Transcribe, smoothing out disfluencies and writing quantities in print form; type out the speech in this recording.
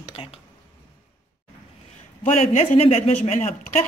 الدقيق. Voilà البنات، هنا من بعد ما جمعناها بالدقيق.